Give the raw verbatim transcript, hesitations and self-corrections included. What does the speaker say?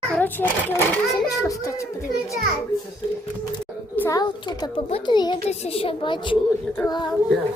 Короче, я такі олівці знайшла, кстати, подивіться. Це отут, а побити я десь ще бачила.